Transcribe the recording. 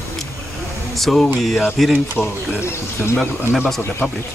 So we are appealing for the members of the public.